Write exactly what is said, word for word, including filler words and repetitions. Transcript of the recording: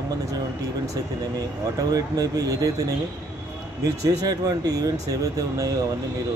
సంబంధించినటువంటి ఈవెంట్స్ అయితేనేమి, whatever it may be, ఏదైతేనేమి, మీరు చేసినటువంటి ఈవెంట్స్ ఏవైతే ఉన్నాయో అవన్నీ మీరు.